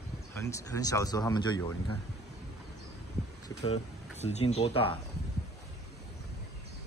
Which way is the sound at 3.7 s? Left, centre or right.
Left.